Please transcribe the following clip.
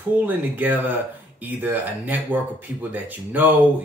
Pooling together either a network of people that you know,